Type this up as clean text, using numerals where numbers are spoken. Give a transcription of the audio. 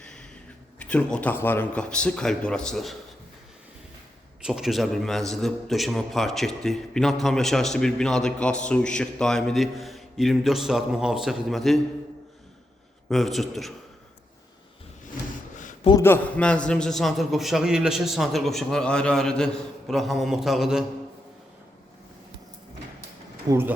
Bütün otaqların qapısı koridora açılır. Çox gözəl bir mənzildir. Döşəmə parketdir. Bina tam yaşayışlı bir binadır. Qaz, su, işıq daimidir. 24 saat mühafizə xidməti mövcuddur. Burada mənzilimizin sanitar qovşağı yerləşir. Sanitar qovşaqlar ayrı-ayrıdır. Bura hamam otağıdır. Burada.